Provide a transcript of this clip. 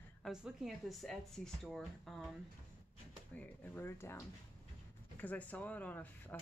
I was looking at this Etsy store. Wait, I wrote it down because I saw it on a